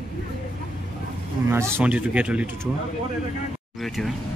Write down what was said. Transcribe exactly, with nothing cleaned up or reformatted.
Mm, I just wanted to get a little tour. Right here.